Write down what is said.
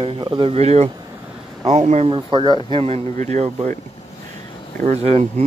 The other video, I don't remember if I got him in the video, but there was a